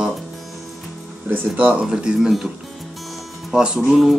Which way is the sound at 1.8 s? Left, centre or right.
Centre.